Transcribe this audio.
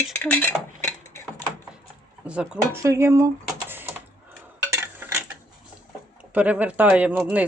Закручуємо, перевертаємо вниз.